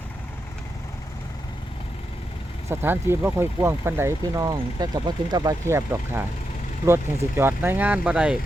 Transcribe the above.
สถานที่บ่ค่อยกว้างปานใดพี่น้อง แต่ก็บ่ถึงกับว่าแคบดอกค่ะ รถแห่งสิจอดในงานบ่ได้